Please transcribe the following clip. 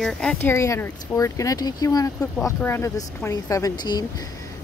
Here at Terry Henricks Ford, going to take you on a quick walk around of this 2017